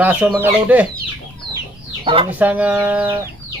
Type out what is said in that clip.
Braso mga lodi. Yung isang